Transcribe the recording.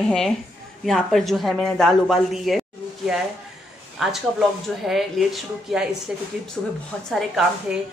हैं। यहाँ पर जो है मैंने दाल उबाल दी है, शुरू किया है। आज का ब्लॉग जो है लेट शुरू किया है इसलिए क्योंकि सुबह बहुत सारे काम थे।